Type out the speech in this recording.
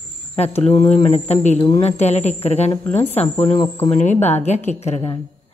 රතු ලුණු එහෙම නැත්නම් බිලුණු උනත් ඔයාලට එක් කරගන්න පුළුවන්. සම්පූර්ණයෙන් ඔක්කොම නෙමෙයි භාගයක් එක් කරගන්න.